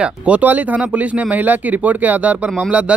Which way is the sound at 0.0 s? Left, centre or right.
Right.